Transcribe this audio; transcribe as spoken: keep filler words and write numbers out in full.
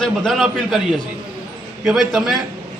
બધાને અપીલ કરીએ છીએ કે ભાઈ, તમે.